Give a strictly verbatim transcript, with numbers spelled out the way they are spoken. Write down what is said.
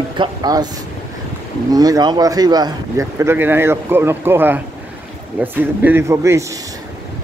Us. Mira, vamos por arriba. Yo espero que nadie los co- nos coja. Let's see the beautiful beach.